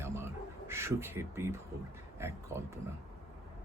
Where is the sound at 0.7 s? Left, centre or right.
Centre.